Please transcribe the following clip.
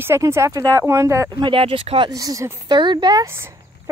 Seconds after that one that my dad just caught, this is a third bass.